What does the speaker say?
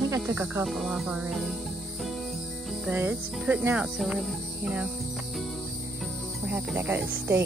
Think I took a couple off already, but it's putting out, so we're, you know, we're happy that got its stake.